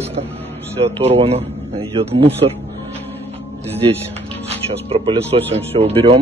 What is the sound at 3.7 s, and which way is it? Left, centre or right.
Music, right.